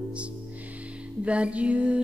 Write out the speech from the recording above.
That you.